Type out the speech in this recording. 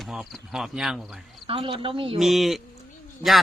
หอบย่างบ่ไป เอารถเรามีอยู่ มี